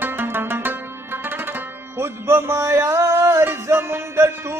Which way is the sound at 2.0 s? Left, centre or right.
Right.